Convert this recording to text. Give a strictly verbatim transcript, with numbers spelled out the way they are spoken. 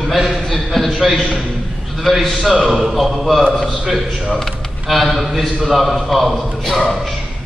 Meditative penetration to the very soul of the words of Scripture and of his beloved Fathers of the Church.